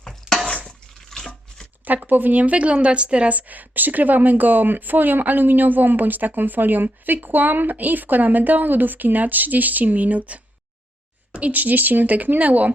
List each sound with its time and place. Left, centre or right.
0.0 s a sound: centre
1.1 s chopping: centre
1.8 s a woman's voice: right